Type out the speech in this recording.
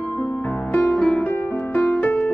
(no speech)